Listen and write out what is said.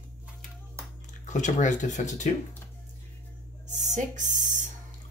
Cliffjumper has defense of 2. 6.